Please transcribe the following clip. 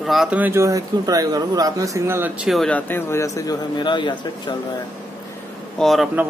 रात में जो है क्यों ट्राई कर रहा हूँ, रात में सिग्नल अच्छे हो जाते हैं, इस वजह से जो है मेरा यासेट चल रहा है। और अपना।